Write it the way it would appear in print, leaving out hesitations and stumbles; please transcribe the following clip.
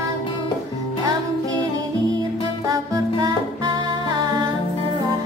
Ragu, tak mungkin ini tetap bertahan.